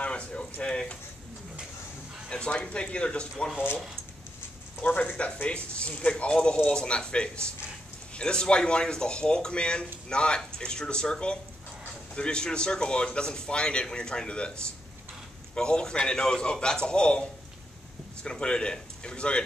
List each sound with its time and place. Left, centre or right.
0.0 s a sound: left
0.6 s speech: left
2.2 s speech: centre
4.8 s speech: left